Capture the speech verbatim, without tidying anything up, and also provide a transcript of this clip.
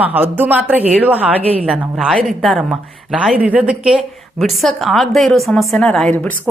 ಅದು ಮಾತ್ರ ಹೇಳುವ ಹಾಗೆ ಇಲ್ಲ. ನಾವು ರಾಯರಿದ್ದಾರಮ್ಮ, ರಾಯರಿರೋದಕ್ಕೆ ಬಿಡ್ಸಕ್ಕೆ ಆಗದೆ ಇರೋ ಸಮಸ್ಯೆನ ರಾಯರು ಬಿಡಿಸ್ಕೊ.